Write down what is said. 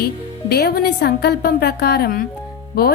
దేవుని సంకల్పం ప్రకారం.